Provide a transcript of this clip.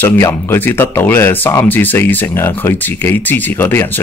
任，佢只得到咧3至4成啊，佢自己支持嗰啲人信。